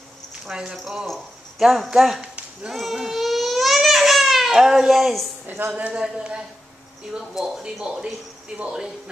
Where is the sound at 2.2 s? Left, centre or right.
Right.